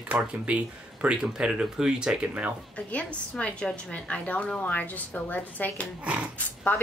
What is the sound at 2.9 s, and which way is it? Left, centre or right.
A woman's voice, centre.